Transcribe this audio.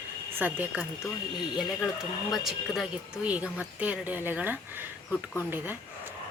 ಸದ್ಯಕ್ಕಂತೂ ಈ ಎಲೆಗಳು ತುಂಬ ಚಿಕ್ಕದಾಗಿತ್ತು, ಈಗ ಮತ್ತೆ ಎರಡು ಎಲೆಗಳ ಹುಟ್ಕೊಂಡಿದೆ.